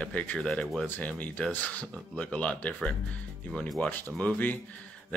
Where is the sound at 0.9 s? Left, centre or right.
Left.